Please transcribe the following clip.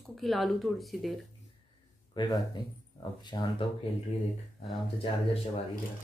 को खिला लूँ थोड़ी सी देर। कोई बात नहीं, अब शांत हो, खेल रही है, देख आराम से चार्जर चबा रही है।